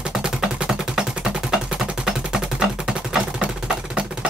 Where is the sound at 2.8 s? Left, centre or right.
Centre.